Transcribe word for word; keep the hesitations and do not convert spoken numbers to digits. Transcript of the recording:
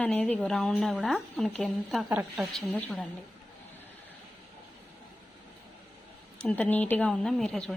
అనేది రౌండ్ కూడా మనకి ఎంత కరెక్ట్ వచ్చిందో చూడండి, ఎంత నీట్గా ఉందో మీరే చూడండి.